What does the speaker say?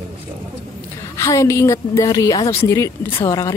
Segala macam. Hal yang diingat dari Asap sendiri seorang.